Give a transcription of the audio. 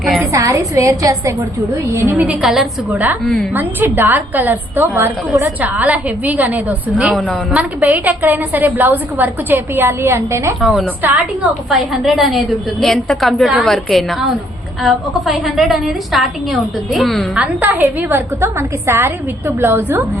మనకి శారీస్ వేర్ చేస్తే కూడా చూడు, ఎనిమిది కలర్స్ కూడా మంచి డార్క్ కలర్స్ తో వర్క్ కూడా చాలా హెవీగా అనేది వస్తుంది. మనకి బయట ఎక్కడైనా సరే బ్లౌజ్ కి వర్క్ చేపియాలి అంటేనే స్టార్టింగ్ ఒక 500 అనేది ఉంటుంది. ఎంత కంప్యూటర్ వర్క్ అయినా. అవును, ఒక 500 అనేది స్టార్టింగ్ ఉంటుంది. అంత హెవీ వర్క్ తో మనకి శారీ విత్ బ్లౌజ్.